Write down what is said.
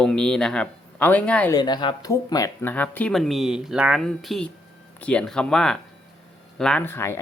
ตรงนี้นะครับ เอาง่ายๆเลยนะครับ ทุกแมตช์นะครับที่มันมีร้านที่เขียนคำว่า ร้านขาย